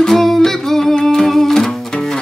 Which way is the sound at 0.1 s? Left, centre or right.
Centre.